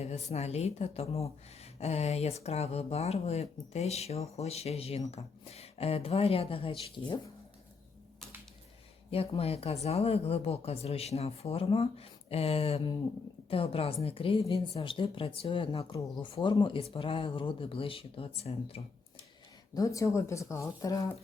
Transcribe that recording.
Весна, літо, тому яскраві барви те, що хоче жінка. Два ряда гачків. Як ми і казали, глибока зручна форма. Т-образний крій, він завжди працює на круглу форму і збирає груди ближче до центру. До цього бюстгальтера.